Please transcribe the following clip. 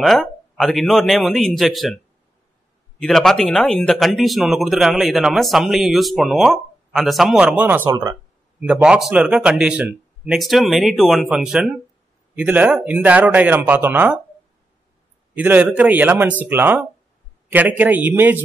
அதுக்கு இன்னொரு நேம் வந்து இன்ஜெக்ஷன். இதுல பாத்தீங்கன்னா இந்த கண்டிஷன் ஒன்னு கொடுத்துருக்காங்களே, இதை நம்ம சம்லையும் யூஸ் பண்ணுவோம். அந்த சம் வரும்போது நான் சொல்றேன். இந்த பாக்ஸ்ல இருக்க condition. Next many to one function. இதுல இந்த ஆரோ டயக்ராம் பார்த்தோம்னா இதுல இருக்கிற எலமெண்ட்ஸுக்கெல்லாம் கிடைக்கிற இமேஜ்.